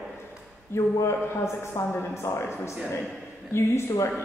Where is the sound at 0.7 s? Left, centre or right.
Left.